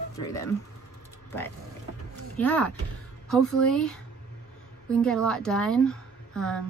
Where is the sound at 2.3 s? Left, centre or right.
Centre.